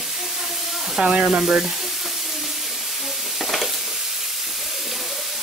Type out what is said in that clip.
I finally remembered.